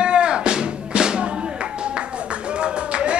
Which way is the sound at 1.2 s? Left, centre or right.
Right.